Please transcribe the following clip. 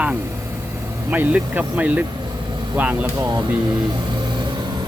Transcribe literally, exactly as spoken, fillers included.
าง ไม่ลึกครับไม่ลึก กว้างแล้วก็มี